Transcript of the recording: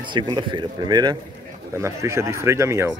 Segunda-feira, primeira, tá na ficha de Frei Damião.